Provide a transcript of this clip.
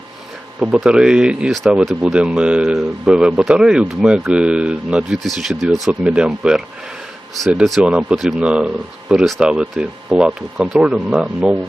По батареї і ставити будемо БВ батарею DMEG на 2900 мА. Все, для цього нам потрібно переставити плату контролю на нову.